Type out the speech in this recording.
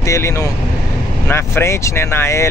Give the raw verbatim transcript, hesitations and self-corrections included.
T ali no, na frente, né, na L.